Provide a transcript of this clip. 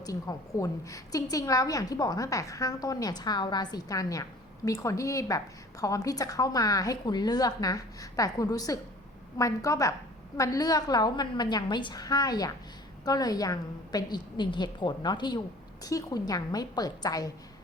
จริงของคุณ จริง ๆ แล้วอย่างที่บอกตั้งแต่ข้างต้นเนี่ยชาวราศีกันย์เนี่ยมีคนที่แบบพร้อมที่จะเข้ามาให้คุณเลือกนะ แต่คุณรู้สึกมันก็แบบมันเลือกแล้วมันยังไม่ใช่อ่ะ ก็เลยยังเป็นอีกหนึ่งเหตุผลเนาะที่คุณยังไม่เปิดใจ